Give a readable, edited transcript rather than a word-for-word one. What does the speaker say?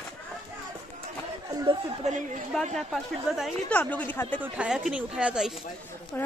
अंदर से पता नहीं, बाद में 5 मिनट बताएंगे तो आप लोग को दिखाते कोई उठाया कि नहीं उठाया गाइस। और।